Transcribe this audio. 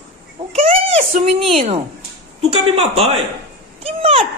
O que é isso, menino? Tu quer me matar, é? Te matar?